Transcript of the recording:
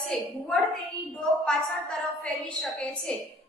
છે. ઘુવડ તેની ડોક પાછળ તરફ ફેરવી શકે છે.